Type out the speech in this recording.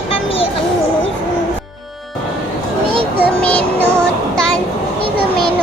บะหมี่ของหนู นี่คือเมนูตอนนี่คือเมนู